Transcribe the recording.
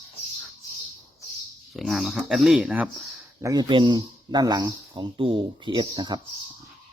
สวยงามนะครับแอดลี่นะครับ แล้วก็จะเป็นด้านหลังของตู้ PS นะครับ